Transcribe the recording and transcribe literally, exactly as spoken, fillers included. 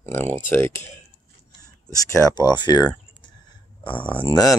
And then we'll take this cap off here. Uh, and then